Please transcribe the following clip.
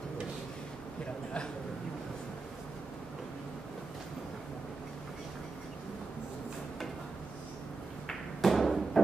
(no speech)